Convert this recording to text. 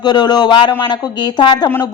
గురువులు. వారు మనకు గీతార్థమును.